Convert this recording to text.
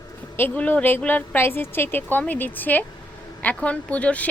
এগুলো রেগুলার প্রাইসের চাইতে কমই দিচ্ছে। এখন পুজোর।